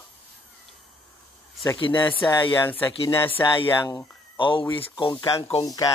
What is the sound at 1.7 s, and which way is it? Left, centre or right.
Speech, centre.